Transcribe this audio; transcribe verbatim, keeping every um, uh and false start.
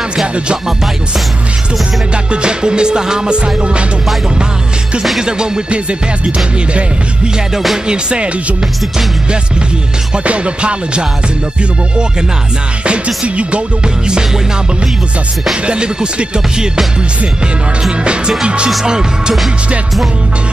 Gotta drop my vital signs. Still working at Doctor Jekyll, Mister Homicidal, line don't bite on mine. Cause niggas that run with pens and pads get done in bad. We had to run in sad, is your next to kin, you best begin. Heartfelt apologize and the funeral organized. Hate to see you go the way you went where non-believers are sent. That lyrical stick up kid represent. In our kingdom. To each his own, to reach that throne.